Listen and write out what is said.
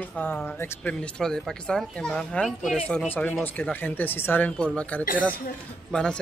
Ex primer ministro de Pakistán, Imran Khan. Por eso no sabemos que la gente, si salen por las carreteras, van a ser.